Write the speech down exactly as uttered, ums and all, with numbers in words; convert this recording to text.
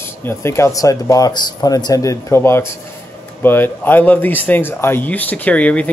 You know, think outside the box, pun intended, pillbox. But I love these things. I used to carry everything.